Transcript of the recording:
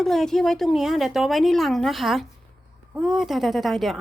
เลยที่ไว้ตรงนี้เดี๋ยวตัวไว้ในลังนะคะ โอ้ยตายตายตายเดี๋ยว